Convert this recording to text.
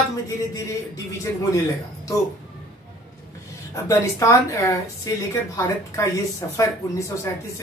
में धीरे धीरे डिवीजन होने लगा। तो अफगानिस्तान से लेकर भारत का ये सफर 1937 से।